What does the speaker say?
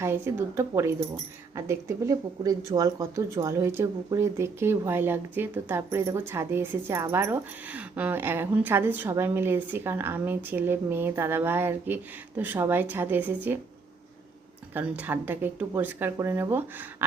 খাইয়েছি, দুধটা পরেই দেবো। আর দেখতে পেলে পুকুরের জল কত জল হয়েছে, পুকুরে দেখেই ভয় লাগছে। তো তারপরে দেখো ছাদে এসেছে আবারও। এখন ছাদে সবাই মিলে এসেছি, কারণ আমি, ছেলে, মেয়ে, দাদাভাই আর কি, তো সবাই ছাদে এসেছি, কারণ ছাদটাকে একটু পরিষ্কার করে নেব।